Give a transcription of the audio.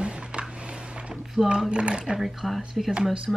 Vlog in like every class because most of my